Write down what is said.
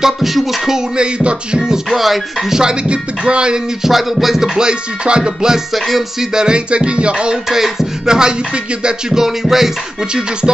Thought that you was cool, now you thought that you was grind. You tried to get the grind and you tried to blaze the blaze. You tried to bless the MC that ain't taking your own taste. Now how you figure that you gonna erase what you just